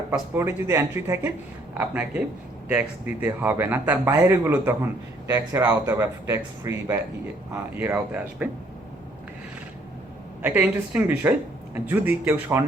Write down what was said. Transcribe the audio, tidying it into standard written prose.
পাসপোর্টে যদি এন্ট্রি থাকে আপনাকে ট্যাক্স দিতে হবে না, তার বাইরেগুলো তখন ট্যাক্সের আওতায় বা ট্যাক্স ফ্রি বা ইয়ের আওতায় আসবে। একটা ইন্টারেস্টিং বিষয়, যদি কেউ স্বর্ণ